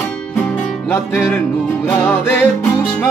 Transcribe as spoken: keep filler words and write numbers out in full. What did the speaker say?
La ternura de tus manos.